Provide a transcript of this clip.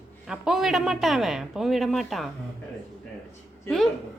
அப்பவும் விட மாட்டான் அவன், அப்பவும் விட மாட்டான். ம்.